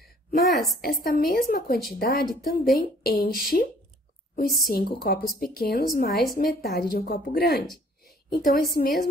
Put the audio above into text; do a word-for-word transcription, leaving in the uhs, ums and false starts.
Mas esta mesma quantidade também enche os cinco copos pequenos mais metade de um copo grande. Então, esse mesmo